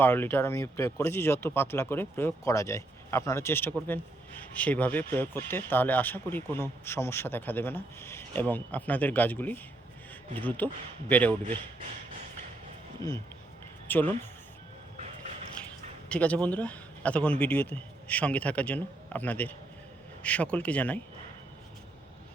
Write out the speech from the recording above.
12 litre আমি প্রয়োগ করেছি, যত পাতলা করে প্রয়োগ করা যায়। আপনারা চেষ্টা করবেন সেইভাবে প্রয়োগ করতে, তাহলে আশা করি কোনো সমস্যা দেখা দেবে না এবং আপনাদের গাছগুলি দ্রুত বেড়ে উঠবে। চলুন, ঠিক আছে বন্ধুরা, এতক্ষণ ভিডিওতে সঙ্গে থাকার জন্য আপনাদের সকলকে জানাই।